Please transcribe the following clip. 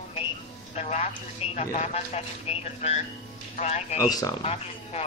Name, Barack Hussein Obama, second date of birth, Friday, Osama. August.